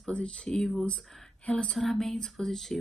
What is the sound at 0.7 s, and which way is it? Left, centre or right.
A woman's voice, left.